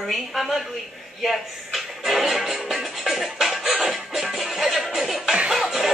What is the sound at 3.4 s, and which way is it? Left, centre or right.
Music, centre.